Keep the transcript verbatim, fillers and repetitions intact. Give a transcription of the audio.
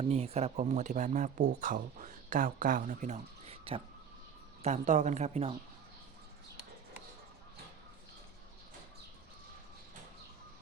นี้ครับผมงวดที่ผ่านมาปูเขาเก้าเก้านะพี่น้องครับ ตามต่อกันครับพี่น้อง